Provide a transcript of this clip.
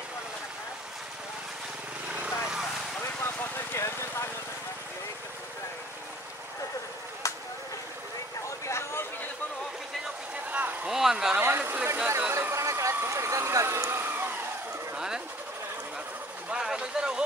हो अंदर वाले चले जाता है। हाँ।